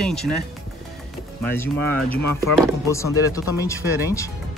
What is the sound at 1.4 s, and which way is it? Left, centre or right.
Speech, centre.